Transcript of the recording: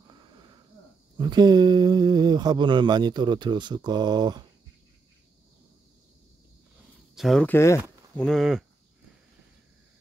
이렇게 화분을 많이 떨어뜨렸을까? 자, 이렇게 오늘.